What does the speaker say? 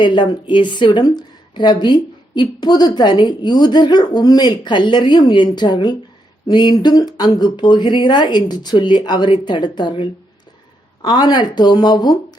எல்லாம் இயேசுவிடம், ரபி, இப்போது தானே யூதர்கள் உம்மேல் கல்லெறிய முயன்றார்கள், மீண்டும் அங்கு போகிறீரா என்று சொல்லி அவரை தடுத்தார்கள். ஆனால் தோமாவும்